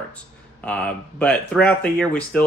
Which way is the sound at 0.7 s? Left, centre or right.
Centre.